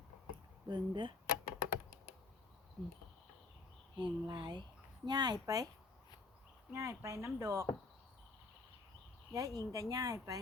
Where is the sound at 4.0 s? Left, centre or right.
Right.